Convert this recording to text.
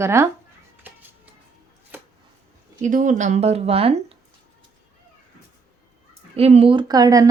ಇದು ನಂಬರ್ 1. ಈ ಮೂರು ಕಾರ್ಡನ್ನು.